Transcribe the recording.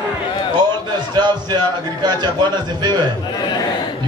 All the staffs ya agriculture, Bwana asifiwe.